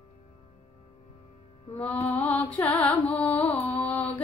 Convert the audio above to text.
మోక్షము.